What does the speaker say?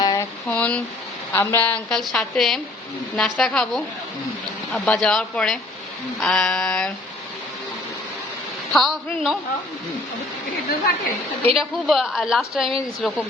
এখন আমরা আঙ্কেল সাথে নাস্তা খাবো আব্বা যাওয়ার পরে। আর খাও আপনি, নো। এটা খুব লাস্ট টাইমে দিছিল, খুব।